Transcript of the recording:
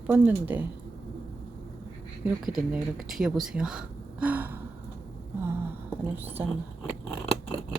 예뻤는데 이렇게 됐네요. 이렇게 뒤에 보세요. 아, 아니 수잔나.